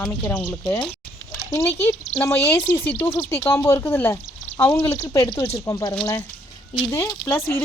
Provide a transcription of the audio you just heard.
காமிக்கிறேன் உங்களுக்கு. இன்றைக்கி நம்ம ACC 250 combo இருக்குதுல்ல, அவங்களுக்கு இப்போ எடுத்து வச்சுருக்கோம் பாருங்களேன். இது ப்ளஸ் இது.